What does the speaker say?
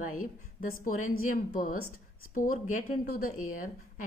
Ripe, the sporangium burst, spore get into the air and